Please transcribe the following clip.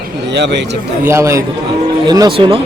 55 చెప్తాను. 55. ఎన్నో సూలు?